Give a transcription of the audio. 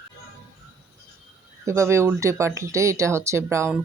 এভাবে উল্টে পাল্টে এটা হচ্ছে ব্রাউন।